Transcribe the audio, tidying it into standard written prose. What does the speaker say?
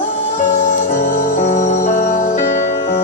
(no speech)